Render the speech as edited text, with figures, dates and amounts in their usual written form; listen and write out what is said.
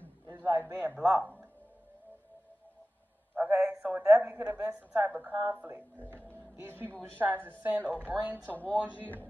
It's like being blocked. Okay, so it definitely could have been some type of conflict these people was trying to send or bring towards you.